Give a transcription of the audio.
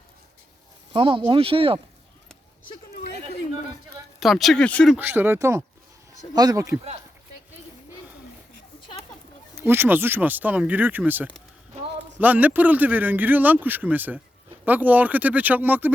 Tamam, onu şey yap. Çıkın yuvaya koyun baba. Tamam, çıkın sürün kuşları hadi tamam. Hadi bakayım. Uçmaz uçmaz. Tamam, giriyor kümese. Lan ne pırıltı veriyorsun? Giriyor lan kuş kümese. Bak o arka tepe çakmaklı.